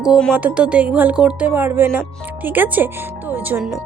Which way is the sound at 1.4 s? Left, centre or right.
Right.